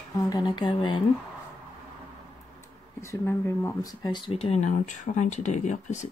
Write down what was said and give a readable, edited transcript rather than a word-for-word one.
I'm going to go in. It's remembering what I'm supposed to be doing now. I'm trying to do the opposite.